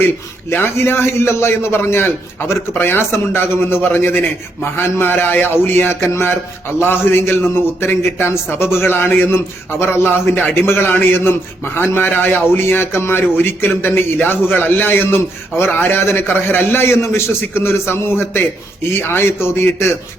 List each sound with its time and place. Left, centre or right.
0.5 s a man's voice: left